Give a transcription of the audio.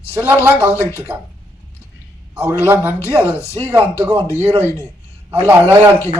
சிலர்லாம் கலந்துக்கிட்டு இருக்காங்க. அவர்களெல்லாம் நன்றி. அதில் ஸ்ரீகாந்துக்கும் அந்த ஹீரோயினி நல்லா அழகாக இருக்கீங்க.